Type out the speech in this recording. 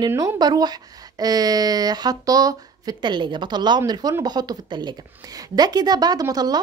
النوم بروح حطاه في التلاجة، بطلعه من الفرن وبحطه في التلاجة. ده كده بعد ما طلعته.